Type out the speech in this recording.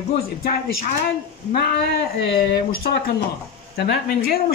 الجزء بتاع الاشعال مع مشترك النار، تمام. من غيره.